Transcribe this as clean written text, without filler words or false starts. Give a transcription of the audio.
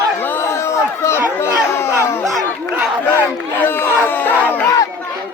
Lion Sattar champion.